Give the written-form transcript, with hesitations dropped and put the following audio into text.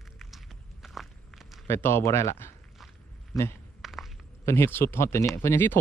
ไปต่อบ่ได้ละ นี่ เพิ่นเฮ็ดสุดฮอดแต่นี้ เพิ่นยังสิถ